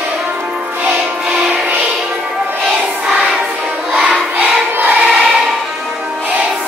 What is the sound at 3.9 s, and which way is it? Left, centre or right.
Choir, right.